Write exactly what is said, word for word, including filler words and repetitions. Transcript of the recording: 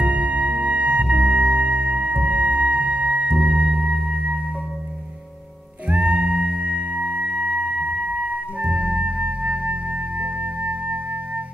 (no speech)